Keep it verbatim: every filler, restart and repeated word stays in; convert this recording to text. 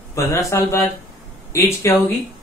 पंद्रह साल बाद एज क्या होगी?